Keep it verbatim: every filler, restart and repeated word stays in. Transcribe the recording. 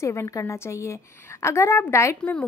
Seven करना चाहिए। अगर आप डाइट में।